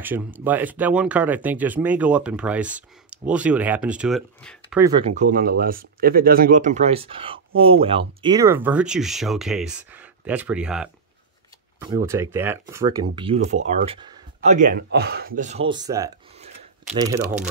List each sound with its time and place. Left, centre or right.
0.0 s speech: centre
4.7 s speech: centre